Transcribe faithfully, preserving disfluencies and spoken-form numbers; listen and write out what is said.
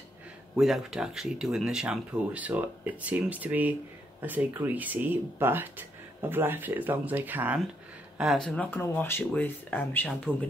without actually doing the shampoo. So it seems to be, I say, greasy, but I've left it as long as I can. Uh, so I'm not gonna wash it with um, shampoo and